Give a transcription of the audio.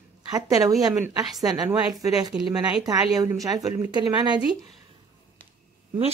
حتى لو هي من أحسن أنواع الفراخ اللي مناعتها عالية واللي مش عارفه اللي بنتكلم عنها دي، مش.